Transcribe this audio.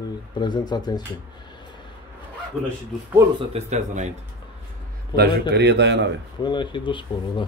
prezența tensiunii. Până și duspolul se testează înainte. Dar jucărie de aia n-avem. Până și duspolul, da.